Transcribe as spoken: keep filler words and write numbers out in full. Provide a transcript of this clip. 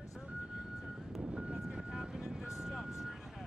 The U-turn that's gonna happen in this stub straight ahead.